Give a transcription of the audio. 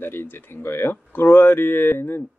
이제 된 거예요. 꾸라리에는.